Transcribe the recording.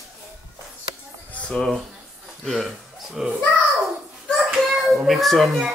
So yeah, so we'll make some.